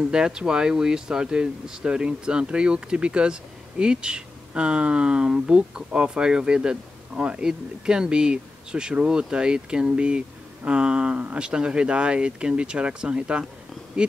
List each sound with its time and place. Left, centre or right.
0.0 s speech: centre